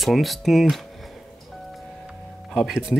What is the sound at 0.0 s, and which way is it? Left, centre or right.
Speech, centre.